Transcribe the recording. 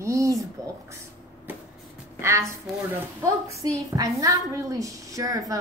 These books. As for the Book Thief, I'm not really sure if I